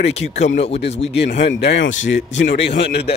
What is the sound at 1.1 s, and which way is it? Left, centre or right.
Speech, left.